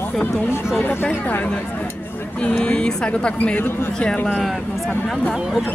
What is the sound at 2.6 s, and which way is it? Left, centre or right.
Speech, centre.